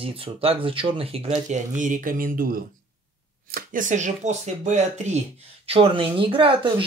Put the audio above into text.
Так за черных играть я не рекомендую. Если же после ba3 черные не играют.